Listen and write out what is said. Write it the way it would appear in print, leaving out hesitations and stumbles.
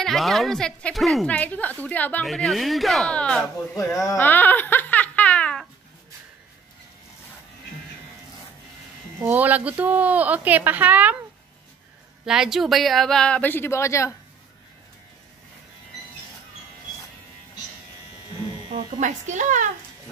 Nak ajar dulu, saya pun nak try juga. Tu dia abang tu dia. Tu dia. Oh, lagu tu. Okey, faham. Laju bagi Abang Syidi buat kerja. Oh, kemas sikit lah.